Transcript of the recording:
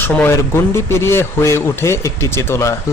সময়ের গণ্ডি পেরিয়ে হয়ে ওঠে একটি চেতনা।